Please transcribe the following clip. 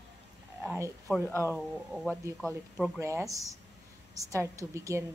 For what do you call it, progress, start to begin.